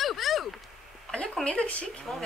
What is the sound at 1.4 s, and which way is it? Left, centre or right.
Speech, left.